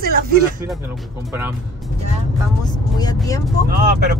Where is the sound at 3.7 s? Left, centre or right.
Right.